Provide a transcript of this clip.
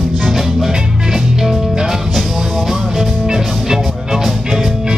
Now I'm 21 and I'm going on in.